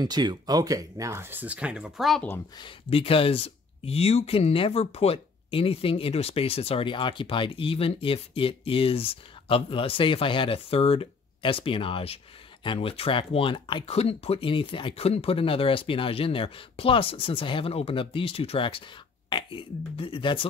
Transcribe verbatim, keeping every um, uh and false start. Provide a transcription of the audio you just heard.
Two. Okay, now this is kind of a problem because you can never put anything into a space that's already occupied, even if it is, uh, let's say if I had a third espionage and with track one, I couldn't put anything, I couldn't put another espionage in there. Plus, since I haven't opened up these two tracks, I, that's